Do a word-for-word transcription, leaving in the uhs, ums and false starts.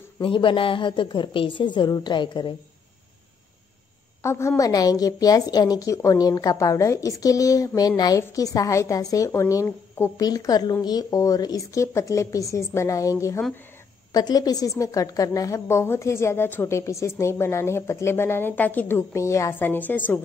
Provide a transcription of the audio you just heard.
नहीं बनाया है तो घर पे इसे ज़रूर ट्राई करें। अब हम बनाएंगे प्याज यानी कि ऑनियन का पाउडर। इसके लिए मैं नाइफ की सहायता से ऑनियन को पील कर लूँगी और इसके पतले पीसेस बनाएंगे हम। पतले पीसेस में कट करना है, बहुत ही ज़्यादा छोटे पीसेस नहीं बनाने हैं, पतले बनाने ताकि धूप में ये आसानी से सूख।